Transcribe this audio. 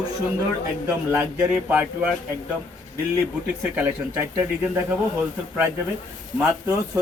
সুন্দর একদম luxury party work, একদম দিল্লি বুটিক্সের কালেকশন। চারটা ডিজাইন দেখাবো, হোলসেল প্রাইস যাবে মাত্র।